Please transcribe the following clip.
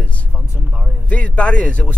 Phantom barriers. These barriers that were